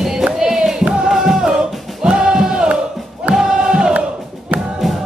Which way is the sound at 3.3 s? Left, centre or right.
Right.